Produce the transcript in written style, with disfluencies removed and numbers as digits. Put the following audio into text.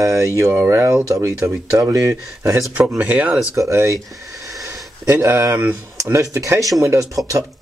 URL, www. Now here's a problem here. There's got a notification window's popped up.